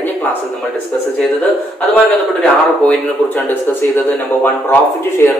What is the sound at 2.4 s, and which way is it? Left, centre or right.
Speech, left.